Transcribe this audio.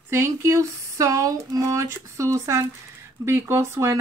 Thank you so much, Susan, because when